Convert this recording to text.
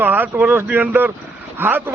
7 વર્ષની અંદર 7.